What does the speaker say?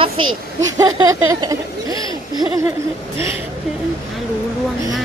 Coffee. ถ้ารู้ล่วงหน้า